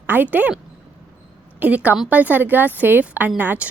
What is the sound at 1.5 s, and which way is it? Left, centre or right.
A woman's voice, right.